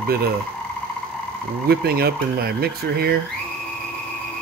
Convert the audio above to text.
Bit of whipping up in my mixer here.